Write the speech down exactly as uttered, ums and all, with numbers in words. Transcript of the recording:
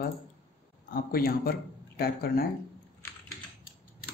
बाद आपको यहाँ पर टाइप करना है।